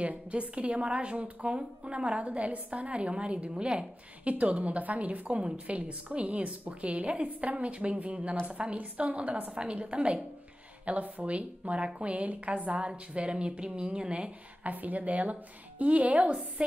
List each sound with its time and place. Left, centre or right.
0.0 s a woman's voice: right
3.5 s speech: right
4.2 s a woman's voice: right
14.6 s a woman's voice: right